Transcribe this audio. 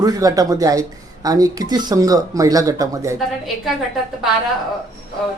पुरुष गटामध्ये आहेत आणि किती संघ महिला गटामध्ये आहेत? साधारण एका गटात 12.